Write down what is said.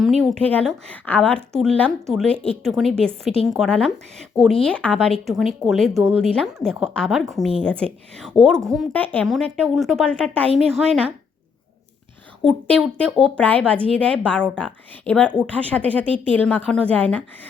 অমনি উঠে গেল। আবার তুললাম, তুলে একটুখানি বেস্ট ফিটিং করালাম, করিয়ে আবার একটুখানি কোলে দোল দিলাম, দেখো আবার ঘুমিয়ে গেছে। ওর ঘুমটা এমন একটা উল্টোপাল্টা টাইমে হয় না, উঠতে উঠতে ও প্রায় বাজিয়ে দেয় 12টা। এবার ওঠার সাথে সাথেই তেল মাখানো যায় না।